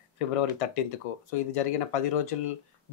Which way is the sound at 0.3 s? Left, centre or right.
Left.